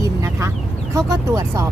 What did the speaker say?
นนะคะเขาก็ตรวจสอบ